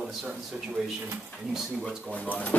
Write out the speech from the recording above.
In a certain situation and you see what's going on in